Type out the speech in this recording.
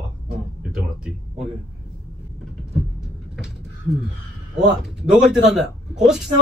うん。言ってもらっていい？オッケー。おい、どこ行ってたんだよ。公式戦。